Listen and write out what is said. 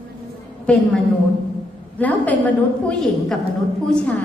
เป็นมนุษย์ แล้วเป็นมนุษย์ผู้หญิงกับมนุษย์ผู้ชาย